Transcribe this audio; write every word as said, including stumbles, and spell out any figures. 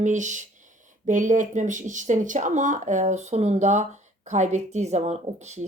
Belli etmemiş içten içe ama e, sonunda kaybettiği zaman o kişiyi.